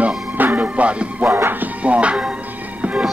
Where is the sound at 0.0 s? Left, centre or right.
Right.